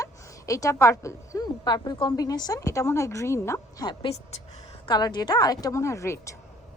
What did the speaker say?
এটা purple, purple combination. এটা মনে হয় গ্রিন না, হ্যাঁ পেস্ট কালার যেটা, আরেকটা মনে হয় রেড।